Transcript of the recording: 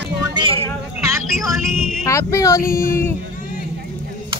Happy Holi. Happy Holi.